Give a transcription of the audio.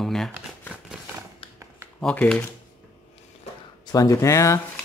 Ya. Oke. Selanjutnya.